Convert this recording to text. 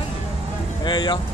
Eja.